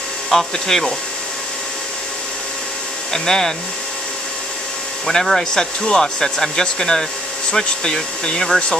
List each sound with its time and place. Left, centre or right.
0.3 s speech: centre
3.1 s speech: centre
5.0 s speech: centre